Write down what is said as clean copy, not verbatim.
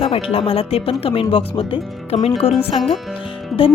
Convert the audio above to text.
वाटला मला ते पण कमेंट बॉक्समध्ये कमेंट करून सांगा. धन्यवाद.